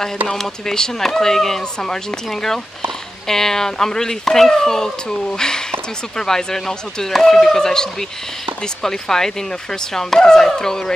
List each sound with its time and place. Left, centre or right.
0.3 s speech: centre
3.3 s speech: centre